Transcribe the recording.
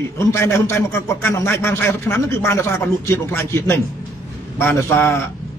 ហ៊ុនសែនដែលហ៊ុនសែនមកគាត់កាន់អំណាចបាន40ឆ្នាំហ្នឹងគឺបានដោយសារគាត់លក់ជាតិបំផ្លាញជាតិហ្នឹងបានដោយសារ។